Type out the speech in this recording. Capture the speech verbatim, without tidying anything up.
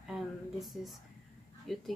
And this is U T.